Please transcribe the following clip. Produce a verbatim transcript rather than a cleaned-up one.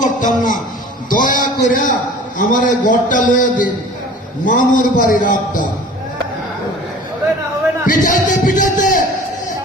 করতাম না, দয়া করে আমার এই ঘরটা লইয়া দিন, মামুর বাড়ির আবদার। পিটাইতে পিটাইতে।